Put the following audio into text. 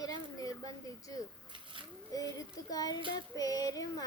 നിർബന്ധിച്ചു. എഴുത്തുകാരുടെ പേര്.